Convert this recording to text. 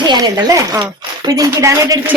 ചെയ്യാനുണ്ടല്ലേ? അപ്പൊ ഇതെനിക്ക് ഇടാനായിട്ട് എടുത്ത്.